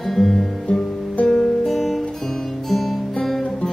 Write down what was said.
(no speech)